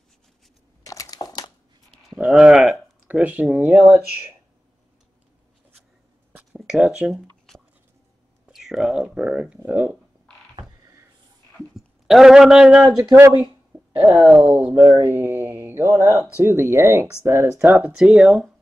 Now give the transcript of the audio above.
All right, Christian Yelich. McCutchen. Strasburg. Oh. Out of 199, Jacoby Ellsbury. Going out to the Yanks. That is Tapatio.